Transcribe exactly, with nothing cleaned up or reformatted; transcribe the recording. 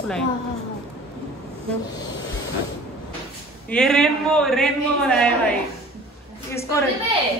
ये rainbow rainbow बनाया भाई इसको।